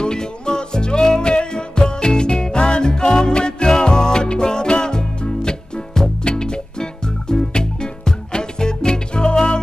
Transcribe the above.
So you must throw away your guns and come with your heart, brother. I said to throw.